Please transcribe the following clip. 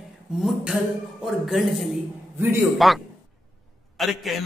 मुट्ठल और गंडजली वीडियो में। अरे कहना।